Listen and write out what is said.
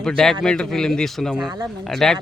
ఇప్పుడు documentary film తీస్తున్నాము. ఆ.